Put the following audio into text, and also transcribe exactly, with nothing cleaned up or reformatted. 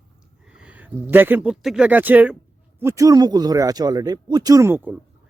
দেখেন প্রত্যেকটা গাছের প্রচুর মুকুল ধরে আছে অলরেডি, প্রচুর মুকুল।